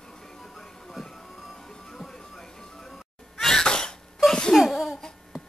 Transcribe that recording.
Thank you.